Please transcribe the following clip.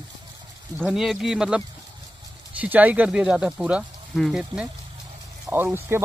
धनिया की मतलब सिंचाई कर दिया जाता है पूरा खेत में। और उसके।